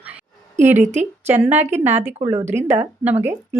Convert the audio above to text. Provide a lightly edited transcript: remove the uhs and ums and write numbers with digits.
ಈ ರೀತಿ ಚೆನ್ನಾಗಿ ನಾದಿಕೊಳ್ಳೋದ್ರಿಂದ ನಮಗೆ.